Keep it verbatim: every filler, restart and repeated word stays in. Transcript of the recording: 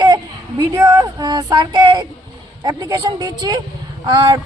BDO স্যারকে application দিচ্ছি আর।